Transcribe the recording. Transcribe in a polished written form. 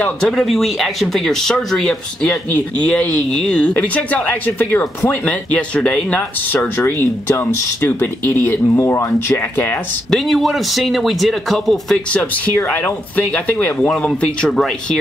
Out WWE Action Figure Surgery, yeah. If you checked out Action Figure Appointment yesterday, not surgery, you dumb, stupid, idiot, moron, jackass, then you would have seen that we did a couple fix-ups here. I think we have one of them featured right here.